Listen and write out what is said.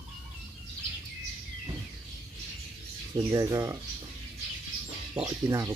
ส่วนใหญ่ก็ เปาะจีน่า